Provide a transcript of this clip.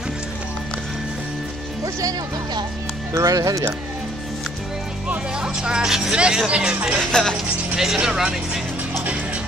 Where's Daniel and Luke at? They're right ahead of you. Oh, they are? Sorry. Hey, he's a running man.